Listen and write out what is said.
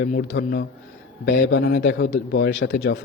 মূর্ধন্য। ব্যয় বানানে দেখো বয়ের সাথে জফলা।